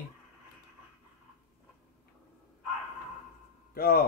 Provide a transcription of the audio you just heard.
Go.